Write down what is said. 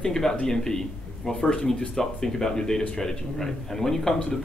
Think about DMP. Well, first you need to stop think about your data strategy, right? And when you come to the